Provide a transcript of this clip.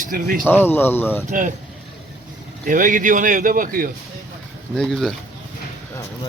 İşte. Allah Allah. Evet. Eve gidiyor, ona evde bakıyor. Ne güzel.